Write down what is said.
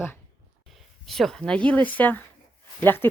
Все, наїлися, лягти.